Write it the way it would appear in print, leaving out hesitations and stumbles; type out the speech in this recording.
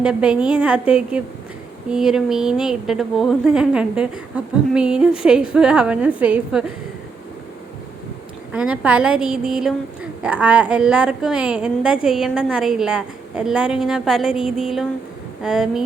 എന്റെ ബനിയനകത്തേക്ക് ഈ ഒരു മീനെ ഇട്ടിട്ട് പോകുന്നത് ഞാൻ കണ്ട്. അപ്പം മീനും സേഫ്, അവനും സേഫ്. അങ്ങനെ പല രീതിയിലും എല്ലാവർക്കും എന്താ ചെയ്യേണ്ടതെന്നറിയില്ല. എല്ലാവരും ഇങ്ങനെ പല രീതിയിലും മീൻ.